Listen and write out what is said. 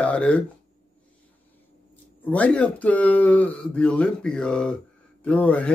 About it, right after the Olympia, there are a